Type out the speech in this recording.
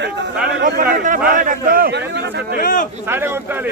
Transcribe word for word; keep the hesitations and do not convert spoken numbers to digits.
साढ़े उनतालीस, साढ़े उनतालीस।